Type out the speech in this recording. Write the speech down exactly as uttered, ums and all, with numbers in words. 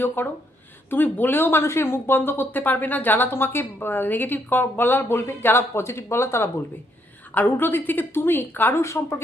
করো। তুমি বলেও মানুষের মুখ বন্ধ করতে পারবে না। যারা তোমাকে নেগেটিভ বলার বলবে, যারা পজিটিভ বলার তারা বলবে। আর উল্টো দিক থেকে তুমি কারুর সম্পর্কে।